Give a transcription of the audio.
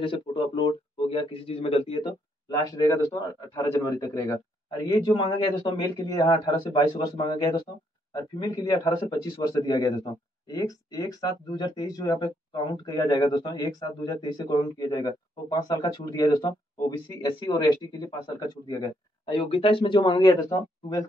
जैसे photo upload हो गया, किसी चीज़ में गलती है तो लास्ट रहेगा दोस्तों 18 जनवरी तक रहेगा। और ये जो मांगा गया है दोस्तों मेल के लिए यहाँ 18 से 22 वर्ष मांगा गया है दोस्तों, और फीमेल के लिए 18 से 25 वर्ष दिया गया है दोस्तों। 1/7/2023 जो यहाँ पे काउंट किया जाएगा दोस्तों, 1/7/2023 से काउंट किया जाएगा, वो 5 साल का छूट दिया है दोस्तों। OBC, SC और ST के लिए 5 साल का छूट दिया गया है। योग्यता इसमें जो मांगा गया है दोस्तों 12th।